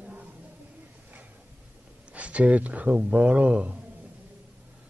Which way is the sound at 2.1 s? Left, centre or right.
Centre.